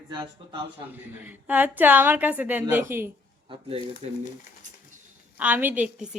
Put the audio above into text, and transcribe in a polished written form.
আসবো তাও শান্তি নাই। আচ্ছা, আমার কাছে দেন দেখি। হাত লেগে গেছে এমনি। আমি দেখতেছি।